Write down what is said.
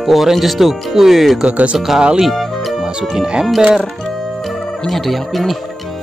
Power Rangers tuh. Wih, gagah sekali. Masukin ember. Ini ada yang pink nih.